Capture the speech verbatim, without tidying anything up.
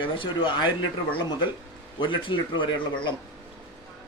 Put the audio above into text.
ഏകദേശം ഒരു ആയിരം ലിറ്റർ വെള്ളം മുതൽ ഒരു ലക്ഷം ലിറ്റർ വരെയുള്ള വെള്ളം.